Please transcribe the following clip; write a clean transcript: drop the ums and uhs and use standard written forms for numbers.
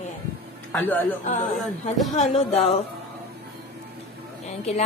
Ayan. Halo-halo mo daw yan. Halo-halo daw. Ayan, kailangan.